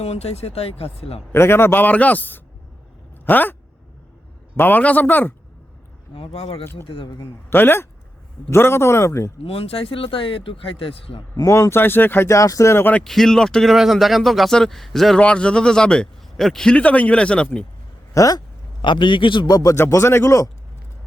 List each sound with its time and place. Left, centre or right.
1.3 s a man's voice: left
4.5 s a man's voice: left
6.8 s speech: left
7.5 s a man's voice: left
9.9 s speech: left
11.4 s a man's voice: left
12.3 s speech: left
13.1 s a man's voice: centre
16.7 s a man's voice: centre
18.1 s speech: left
18.8 s speech: left
19.5 s speech: left
19.7 s speech: left